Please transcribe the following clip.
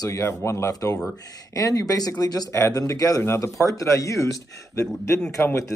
So you have one left over, and you basically just add them together. Now, the part that I used that didn't come with